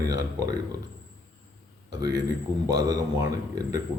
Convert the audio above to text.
ഞാൻ പറയുന്നത്. അത് എനിക്കും ബാധകമാണ്, എന്റെ.